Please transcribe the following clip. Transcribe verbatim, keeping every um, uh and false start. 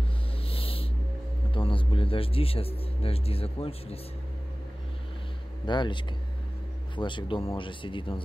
Это у нас были дожди, сейчас дожди закончились. Да, Алечка? Флешик дома уже сидит, он.